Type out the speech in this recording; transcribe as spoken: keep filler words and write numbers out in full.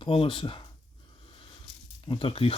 Попалося. Отакий.